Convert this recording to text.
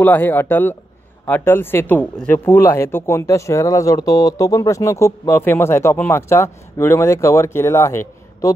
पूल आहे अटल अटल सेतू जे पूल आहे तो कोणत्या शहराला जोडतो? तो पण प्रश्न खूप फेमस आहे, तो आपण मागच्या व्हिडिओमध्ये कव्हर केलेला आहे. तो.